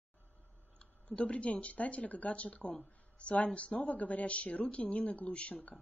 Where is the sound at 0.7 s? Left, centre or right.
Left.